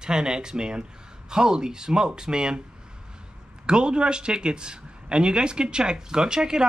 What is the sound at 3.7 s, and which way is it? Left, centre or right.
Speech, right.